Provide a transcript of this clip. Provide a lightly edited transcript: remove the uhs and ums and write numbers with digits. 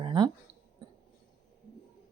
ನೋಡೋಣ.